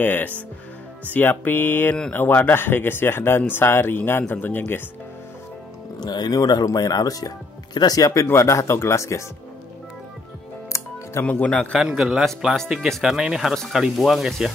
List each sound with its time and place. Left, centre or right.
0.0 s speech: left
6.2 s speech: left
8.3 s speech: left
10.7 s music: left
11.2 s speech: left
11.8 s speech: centre